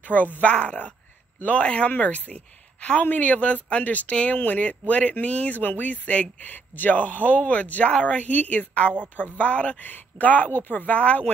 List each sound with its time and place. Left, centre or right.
0.0 s speech: left
0.5 s speech: left
11.0 s speech: left